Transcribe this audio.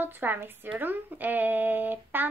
Not vermek istiyorum. Ben